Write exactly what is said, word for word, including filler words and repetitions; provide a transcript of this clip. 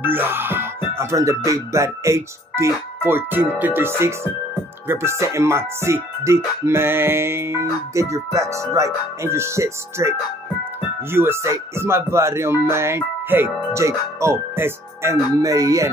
Blah. I'm from the big bad H P fourteen three three six, representing my C D, man. Get your facts right and your shit straight. U S A is my body, man. Hey, J O S M A N.